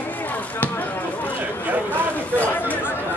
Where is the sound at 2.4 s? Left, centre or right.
Left.